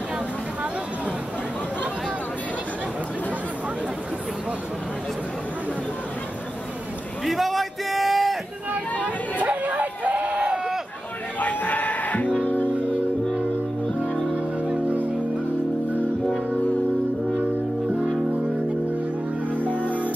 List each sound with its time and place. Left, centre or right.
7.2 s a sound: centre
9.0 s chatter: right
11.3 s music: left
14.3 s music: right
19.5 s music: right
19.8 s music: left